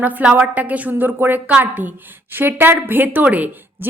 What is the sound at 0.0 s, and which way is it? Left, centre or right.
A woman's voice, centre.